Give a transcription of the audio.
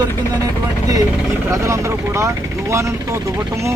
దొరికిందనేటువంటిది ఈ ప్రజలందరూ కూడా దువ్వానులతో దువ్వటము.